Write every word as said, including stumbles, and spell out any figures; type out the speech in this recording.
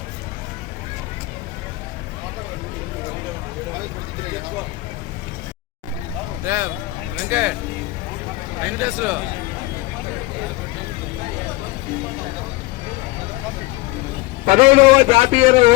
వెంకట్ వెంకటేశ్వర. పదహైదవ జాతీయ.